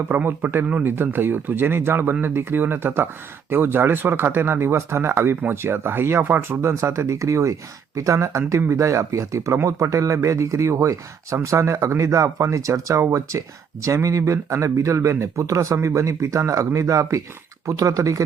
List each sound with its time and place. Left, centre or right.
0.1 s speech: right